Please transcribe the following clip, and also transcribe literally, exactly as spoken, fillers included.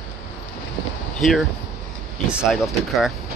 Here, inside of the car.